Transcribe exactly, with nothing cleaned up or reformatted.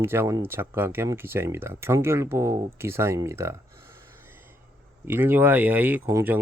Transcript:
김장훈 작가 겸 기자입니다. 경기일보 기사입니다. 인류와 에이아이 공정.